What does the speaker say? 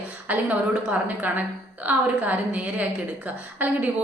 അല്ലെങ്കിൽ അവരോട് പറഞ്ഞ് ആ ഒരു കാര്യം നേരെയാക്കി എടുക്കുക, അല്ലെങ്കിൽ ഡിവോഴ്സ്.